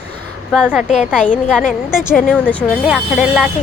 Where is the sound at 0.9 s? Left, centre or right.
Left.